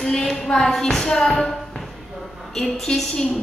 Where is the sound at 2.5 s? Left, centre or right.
Centre.